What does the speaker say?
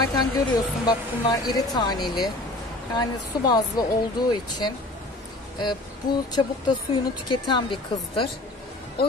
Zaten görüyorsun bak bunlar iri taneli. Yani su bazlı olduğu için bu çabuk da suyunu tüketen bir kızdır. O